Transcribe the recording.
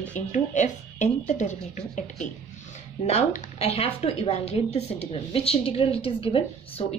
Into f nth derivative at a. Now I have to evaluate this integral. Which integral it is given? So